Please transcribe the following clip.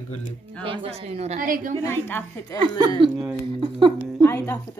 ሰው ይኖራል። አይጣፍጥም፣ አይጣፍጥም።